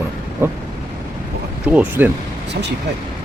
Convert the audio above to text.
어? 저거 스댄. 32파이.